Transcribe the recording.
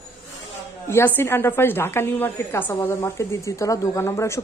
Yasin enterprise, Dhaka new market, কাঁচা বাজার market, দ্বিতীয় তলা, দোকান নম্বর 100।